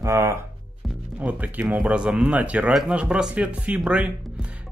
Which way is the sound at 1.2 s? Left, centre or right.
Right.